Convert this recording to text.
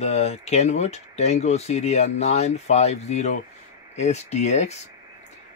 The Kenwood Tango Sierra 950 STX.